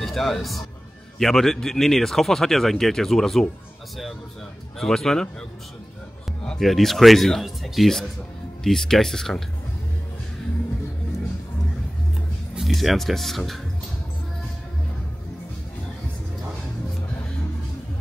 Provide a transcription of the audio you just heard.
Nicht da ist. Ja, aber nee, das Kaufhaus hat ja sein Geld ja so oder so. Achso, ja, gut, ja. So, weißt du, meine? Ja, gut, stimmt. Ja, die ist crazy. Die ist geisteskrank. Die ist ernst geisteskrank.